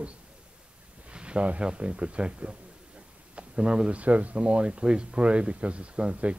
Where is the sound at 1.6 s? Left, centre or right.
Right.